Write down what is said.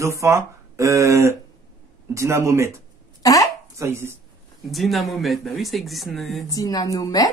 Dauphin, dynamomètre. Hein? Ça existe. Dynamomètre, bah oui, ça existe. Dynamomètre.